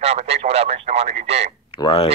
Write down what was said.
Conversation without mentioning my nigga Game. Right.